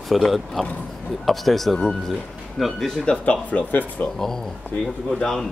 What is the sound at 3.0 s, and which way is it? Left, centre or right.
Speech, left.